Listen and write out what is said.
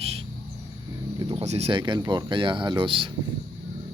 Ito kasi second floor kaya halos.